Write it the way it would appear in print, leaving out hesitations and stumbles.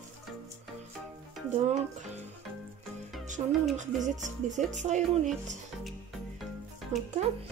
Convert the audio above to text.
Donc باش نعملهم خبيزات خبيزات صغيرونات هكا.